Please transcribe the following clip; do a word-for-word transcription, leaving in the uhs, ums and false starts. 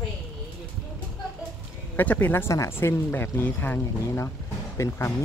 ก็จะเป็นลักษณะเส้นแบบนี้ทางอย่างนี้เนาะเป็นความ